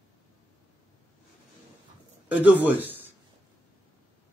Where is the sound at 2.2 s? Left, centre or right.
Centre.